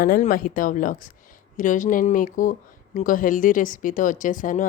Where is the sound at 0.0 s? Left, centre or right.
Left.